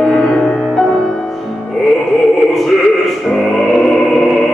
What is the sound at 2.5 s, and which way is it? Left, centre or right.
Music, centre.